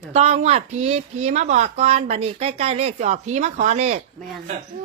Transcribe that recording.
ต่องวดผีมาบอกก่อนบัดนี้ใกล้ๆเลขสิออกผีมาขอเลข แม่น